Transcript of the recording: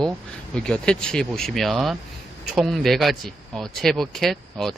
여기 attach 보시면 총 4가지 chav cat,